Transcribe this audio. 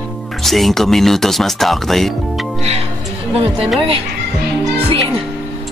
5 minutos más tarde. 99, 100.